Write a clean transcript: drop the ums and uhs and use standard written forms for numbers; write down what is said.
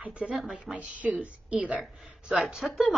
I didn't like my shoes either. So I took them